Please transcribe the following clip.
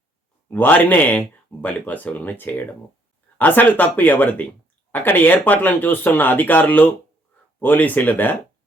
వారినే బలిపశువులను చేయడము. అసలు తప్పు ఎవరిది? అక్కడ ఏర్పాట్లను చూస్తున్న అధికారులు, పోలీసులదా?